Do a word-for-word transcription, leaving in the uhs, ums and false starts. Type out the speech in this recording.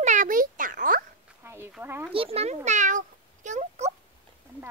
Bao bí đỏ. Hay quá. Với bánh bao trứng cút. Bánh bao.